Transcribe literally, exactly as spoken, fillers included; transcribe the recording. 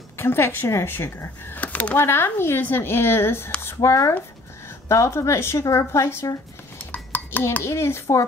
Confectioner sugar. But what I'm using is Swerve, the Ultimate Sugar Replacer, and it is four.